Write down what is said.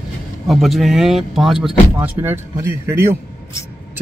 अब बज रहे हैं 5:05। हाँ जी, रेडी हो?